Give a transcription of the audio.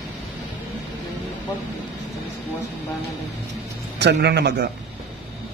Saan mo lang namaga?